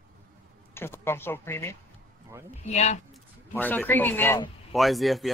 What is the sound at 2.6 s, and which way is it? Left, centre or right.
Speech, left.